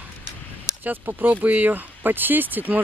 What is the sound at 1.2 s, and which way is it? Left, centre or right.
Speech, right.